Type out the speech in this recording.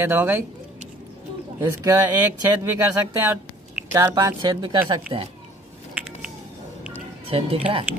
छेद हो गई। इसका एक छेद भी कर सकते हैं और 4-5 छेद भी कर सकते हैं। छेद दिख रहा है?